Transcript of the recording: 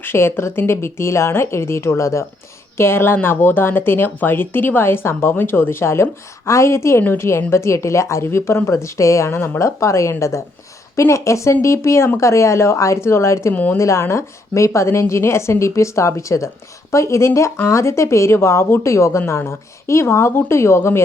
ക്ഷേത്രത്തിന്റെ ഭിത്തിയിലാണ് എഴുതിയിട്ടുള്ളത്. കേരള നവോത്ഥാനത്തിന് വഴിത്തിരിവായ സംഭവം ചോദിച്ചാലും 1888 അരുവിപ്പുറം പ്രതിഷ്ഠയെയാണ് നമ്മൾ പറയേണ്ടത്. പിന്നെ SNDP നമുക്കറിയാലോ, 1903 മെയ് 15-ന് SNDP സ്ഥാപിച്ചത്. അപ്പോൾ ഇതിന്റെ ആദ്യത്തെ പേര് വാവൂട്ട് യോഗം എന്നാണ്. ഈ വാവൂട്ട് യോഗം.